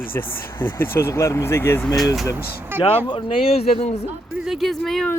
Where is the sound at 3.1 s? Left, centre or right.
Left.